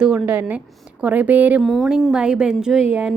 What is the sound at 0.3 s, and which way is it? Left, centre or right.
Speech, right.